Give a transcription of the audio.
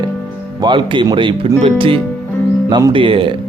வாழ்க்கை முறை பின்பற்றி நம்முடைய